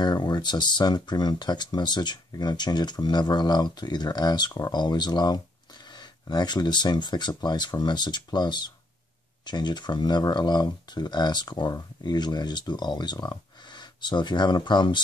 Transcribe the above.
Here where it says send premium text message, you're going to change it from never allow to either ask or always allow. And actually the same fix applies for MessagePlus. Change it from never allow to ask, or usually I just do always allow. So if you're having a problem